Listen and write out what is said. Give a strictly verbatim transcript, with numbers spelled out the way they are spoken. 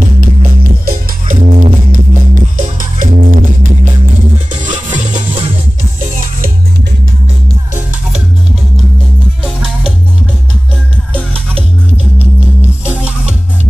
(no speech)